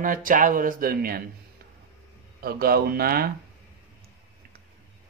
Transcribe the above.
4 વર્ષ દરમિયાન, અગાઉના.